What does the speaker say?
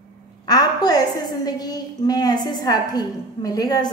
आपको ऐसे जिंदगी में ऐसे साथी मिलेगा।